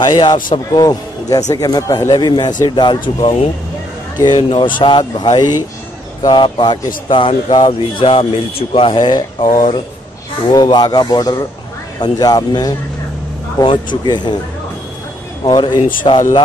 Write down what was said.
भाई आप सबको, जैसे कि मैं पहले भी मैसेज डाल चुका हूँ कि नौशाद भाई का पाकिस्तान का वीज़ा मिल चुका है और वो वाघा बॉर्डर पंजाब में पहुंच चुके हैं और इंशाअल्लाह।